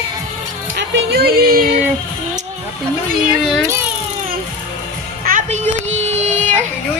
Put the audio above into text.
Happy New Year! Happy New Year! Happy New Year! Happy New